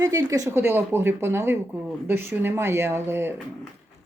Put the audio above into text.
Я тільки що ходила в погріб по наливку, дощу немає, але.